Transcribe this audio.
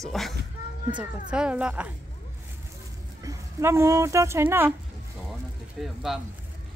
Rồi có sao lo à? Lo mua cho cháy nào.